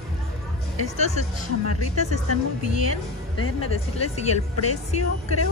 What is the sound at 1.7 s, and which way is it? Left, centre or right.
Speech, left.